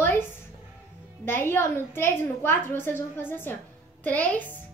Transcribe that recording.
2. Daí, ó, no 3 e no 4, vocês vão fazer assim, ó. 3.